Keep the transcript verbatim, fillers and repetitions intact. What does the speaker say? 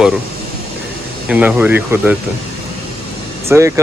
І на горі ходити. Це якраз.